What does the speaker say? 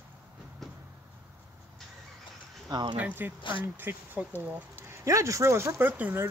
I don't know. I need to take the football off. Yeah, I just realized we're both doing.